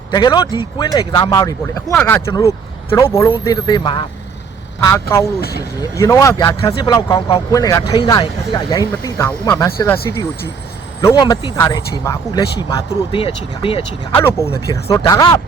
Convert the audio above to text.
တကယ်လို့ဒီကွင်းလယ်ကစားသမားတွေပေါ့လေ၊အခုကကျွန်တော်တို့ဘောလုံးအသင်းတစ်သင်းမှာအားကောင်းလို့ရှိရင်အရင်တော့ကဗျာခံစစ်ဘလောက်ကောင်းကောင်းကွင်းလယ်ကထိန်းထားရင်ခံစစ်ကအရင်မသိတာဘူး။ဥပမာ Manchester City ကိုကြည့်လုံးဝမသိတာတဲ့အချိန်မှာအခုလက်ရှိမှာသူတို့အသင်းရဲ့အခြေအနေအဲ့လိုပုံစံဖြစ်တာဆိုတော့ဒါက။